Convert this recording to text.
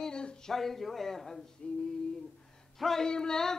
Child you e'er have seen. Try him left.